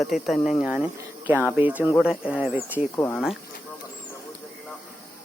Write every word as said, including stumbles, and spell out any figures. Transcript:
തന്നെ ഞാൻ ക്യാബേജും കൂടെ വെച്ചേക്കുവാണ്.